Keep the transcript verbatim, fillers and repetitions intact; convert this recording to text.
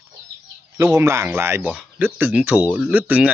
หรือผมล้างหลายบ่หรือตึงโถหรือตึง